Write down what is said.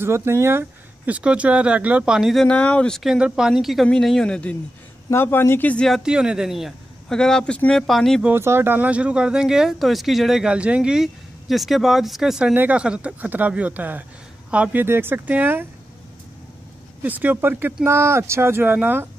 ज़रूरत नहीं है। इसको जो है रेगुलर पानी देना है और इसके अंदर पानी की कमी नहीं होने देनी, ना पानी की ज़्यादती होने देनी है। अगर आप इसमें पानी बहुत ज़्यादा डालना शुरू कर देंगे तो इसकी जड़ें गल जाएंगी, जिसके बाद इसके सड़ने का ख़तरा भी होता है। आप ये देख सकते हैं इसके ऊपर कितना अच्छा जो है ना।